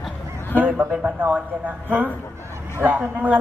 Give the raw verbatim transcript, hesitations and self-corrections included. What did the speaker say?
ยืดมาเป็นพระนอนใช่นะ ฮะ แหละ เหมือน